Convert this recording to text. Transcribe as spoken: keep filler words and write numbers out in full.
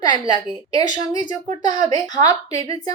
Time লাগে। এর সঙ্গে যোগ করতে হবে হাফ টেবিল।